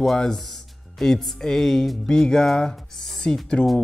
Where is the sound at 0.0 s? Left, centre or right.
Centre.